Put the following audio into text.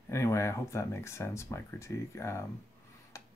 Anyway, I hope that makes sense, my critique.